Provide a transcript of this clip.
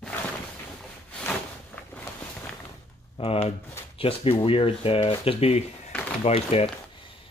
Just be advised that.